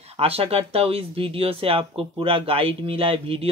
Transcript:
आशा करता हूँ इस वीडियो से आपको पूरा गाइड मिला है। वीडियो।